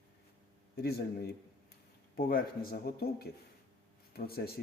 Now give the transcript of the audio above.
Різальної поверхні заготовки в процесі.